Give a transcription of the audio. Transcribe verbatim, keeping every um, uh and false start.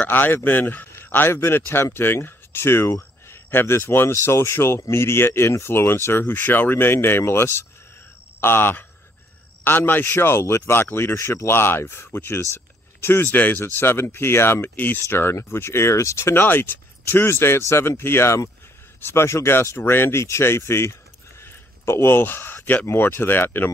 I have been I have been attempting to have this one social media influencer who shall remain nameless uh, on my show, Litvak Leadership Live, which is Tuesdays at seven p m Eastern, which airs tonight, Tuesday at seven p m Special guest Randy Chafee, but we'll get more to that in a moment.